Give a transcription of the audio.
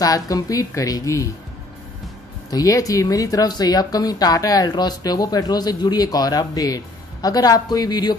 साथ कम्पीट करेगी। तो ये थी मेरी तरफ से upcoming Tata Altroz turbo petrol से जुड़ी एक और अपडेट। अगर आपको ये वीडियो